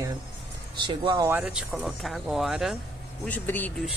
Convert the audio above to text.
Chegou a hora de colocar agora os brilhos.